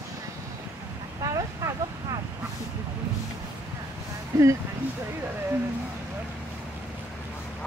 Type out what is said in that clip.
براش غذا پرت.